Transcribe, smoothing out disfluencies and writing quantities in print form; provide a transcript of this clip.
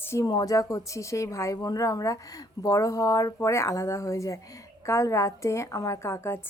মজা করছি, সেই ভাই বোনরা আমরা বড় হওয়ার পরে আলাদা হয়ে যায়। কাল রাতে আমার কাকা।